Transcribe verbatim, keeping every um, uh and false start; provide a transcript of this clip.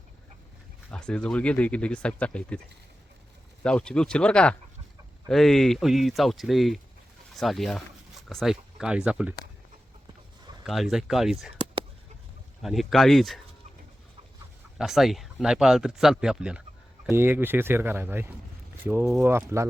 असे जवळ गेले की लगेच साहेब चाटा येते. चावची बिवचील बरं का. ऐ ऐ चावची लय सालिया. कसं आहे काळीज आपलं, काळीज आहे काळीज. आणि हे काळीज असं आहे, नाही पाळायला तरी चालतंय आपल्याला. आणि एक विषय शेअर करायचा आहे. ह्यो आपला.